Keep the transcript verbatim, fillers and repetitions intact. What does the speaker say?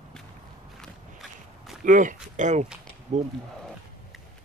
Ugh, oh, boom.